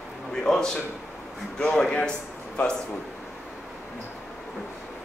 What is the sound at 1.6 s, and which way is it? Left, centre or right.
Speech, centre.